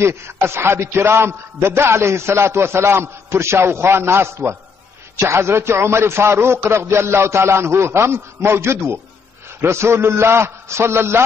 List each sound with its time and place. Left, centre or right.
0.0 s a man's voice: right